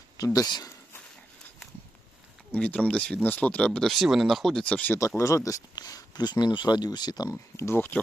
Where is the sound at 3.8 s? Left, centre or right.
Centre.